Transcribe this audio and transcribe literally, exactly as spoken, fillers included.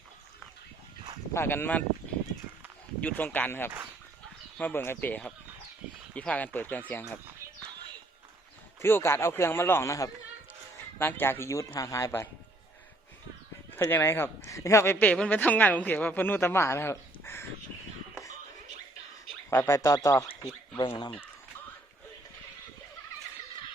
พากันมา หยุดสงกรานต์ครับ มาเบิ่งไอ้เป๋ครับ ที่พากันเปิดเครื่องเสียงครับ ถือโอกาสเอาเครื่องมาลองนะครับ หลังจากที่หยุดห่างหายไป เป็นยังไงครับนี่ครับไอ้เป๋มันไปทำงานของเขตว่าเพนนูตะมานะครับ ไปไปต่อต่อที่เบิ่งน้ำ